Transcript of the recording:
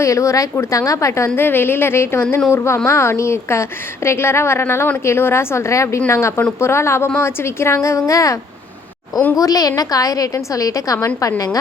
70 ரூபாய்க்கு கொடுத்தாங்க. பட் வந்து வெளியில் ரேட்டு வந்து 100 ரூபாம்மா, நீ ரெகுலராக வரனால உனக்கு 70 ரூபா சொல்கிறேன் அப்படின்னாங்க. அப்போ 30 ரூபா லாபமாக வச்சு விற்கிறாங்க இவங்க. உங்கள் ஊரில் என்ன காய் ரேட்டுன்னு சொல்லிட்டு கமெண்ட் பண்ணுங்கள்.